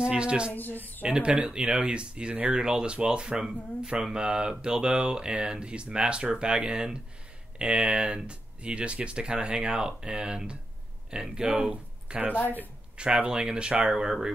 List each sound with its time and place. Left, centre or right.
0.0 s speech: centre
0.5 s speech: left
1.0 s speech: centre
11.4 s speech: right